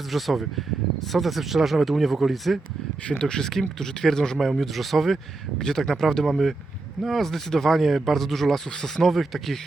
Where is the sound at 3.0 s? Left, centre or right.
Left.